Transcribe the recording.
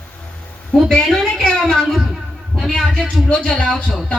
હું બહેનોને કહેવા માંગુ છું, તમે આજે ચૂલો જલાવો છો.